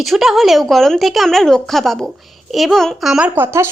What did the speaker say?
কিছুটা হলেও গরম থেকে আমরা রক্ষা পাবো। এবং আমার কথা।